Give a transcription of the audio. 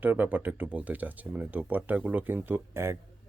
ব্যাপারটা একটু বলতে চাচ্ছি, মানে দোপাট্টাগুলো কিন্তু এক।